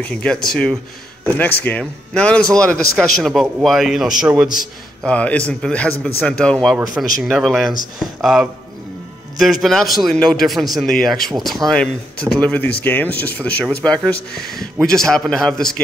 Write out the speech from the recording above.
We can get to the next game. Now, I know there's a lot of discussion about why, you know, Sherwoods hasn't been sent out and why we're finishing Neverlands. There's been absolutely no difference in the actual time to deliver these games, just for the Sherwoods backers. We just happen to have this game.